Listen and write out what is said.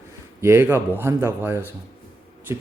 얘가 뭐 한다고 하여서.